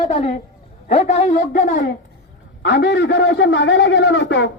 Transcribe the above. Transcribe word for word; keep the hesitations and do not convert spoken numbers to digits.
आली, हे काही योग्य नाही. आम्ही रिझर्वेशन मागायला गेलो नव्हतो.